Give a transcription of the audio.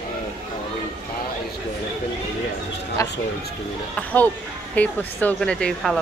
Halloween parties going up, isn't there? Yeah, just households doing it. I hope people are still going to do Halloween.